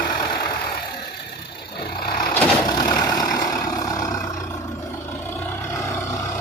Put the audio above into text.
(no speech)